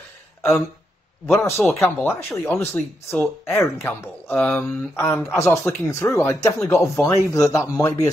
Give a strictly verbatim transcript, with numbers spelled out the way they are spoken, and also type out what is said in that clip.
Um, when I saw Campbell, I actually honestly thought Aaron Campbell. Um, and as I was flicking through, I definitely got a vibe that that might be a